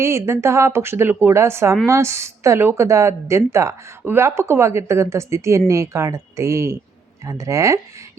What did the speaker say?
ಇದ್ದಂತಹ ಪಕ್ಷದಲ್ಲೂ ಕೂಡ ಸಮಸ್ತ ಲೋಕದಾದ್ಯಂತ ವ್ಯಾಪಕವಾಗಿರ್ತಕ್ಕಂಥ ಸ್ಥಿತಿಯನ್ನೇ ಕಾಣುತ್ತೆ. ಅಂದರೆ.